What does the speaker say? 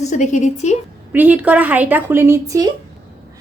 দেখিয়ে দিচ্ছি। প্রিহিট করা হাঁড়িটা খুলে নিচ্ছি।